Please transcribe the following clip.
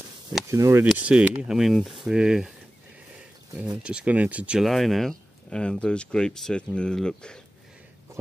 You can already see, I mean, we're just gone into July now, and those grapes certainly look